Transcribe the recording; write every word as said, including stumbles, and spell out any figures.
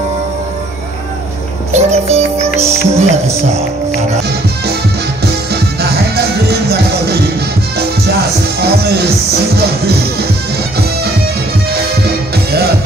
शुक्रिया के साथ। Just only single beat. Yeah.